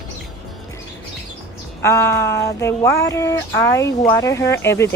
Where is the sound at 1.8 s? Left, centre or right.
Centre.